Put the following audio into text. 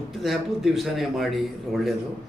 ಹುಟ್ಟಿದ ಹಬ್ಬದ ದಿವಸನೇ ಮಾಡಿ ಒಳ್ಳೆಯದು.